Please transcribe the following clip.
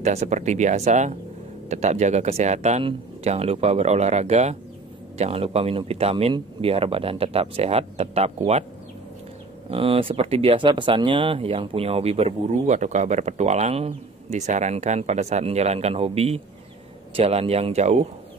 Kita seperti biasa, tetap jaga kesehatan, jangan lupa berolahraga, jangan lupa minum vitamin biar badan tetap sehat, tetap kuat. Seperti biasa pesannya, yang punya hobi berburu atau berpetualang, disarankan pada saat menjalankan hobi, jalan yang jauh.